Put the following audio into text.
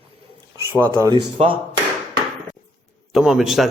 Szła ta listwa. To ma być tak.